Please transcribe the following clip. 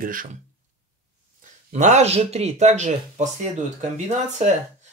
На HG3 также последует комбинация.